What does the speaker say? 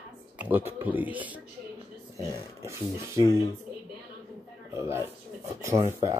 with the police. And if you see like a 25.